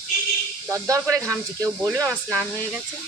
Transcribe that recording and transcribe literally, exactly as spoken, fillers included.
দরদর করে ঘামছি, কেউ বলবে আমার স্নান হয়ে গেছে।